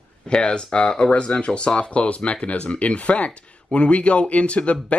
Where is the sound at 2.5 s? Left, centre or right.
Left.